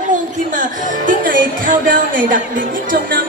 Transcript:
Luôn khi mà cái ngày countdown, ngày đặc biệt nhất trong năm.